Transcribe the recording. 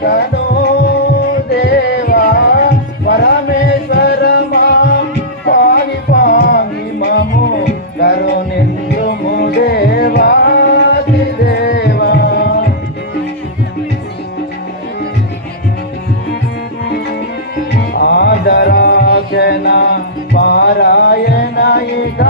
దేవా పరమేశ్వర మాం పాహి పాహి మము కరుణించుము దేవాది దేవా. ఆదరాచన పారాయణ.